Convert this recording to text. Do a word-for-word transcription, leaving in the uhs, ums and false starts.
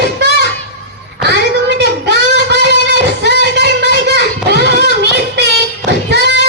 आणि तुम्ही ते गाव पाहिलं सरकारी बाई का? हो हो मीच ते. चला.